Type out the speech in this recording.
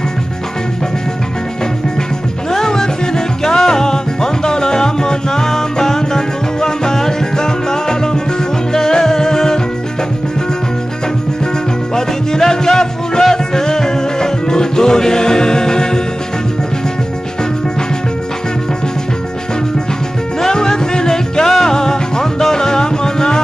Newe filika ondolo ya mona mbanda nduwa mbayarikambalo mufunde wadidile kafulwese tutulye. Newe filika ondolo ya mona.